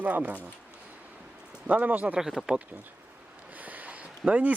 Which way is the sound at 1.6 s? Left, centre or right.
Right.